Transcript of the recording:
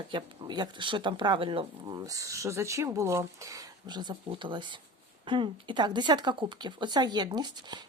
Що там правильно, що за чим було, вже заплуталась. І так, десятка кубків. Оця єдність.